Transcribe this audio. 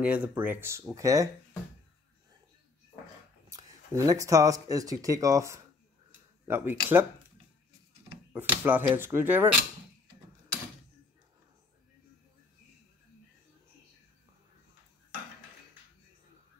Near the brakes, okay? And the next task is to take off that wee clip with your flathead screwdriver.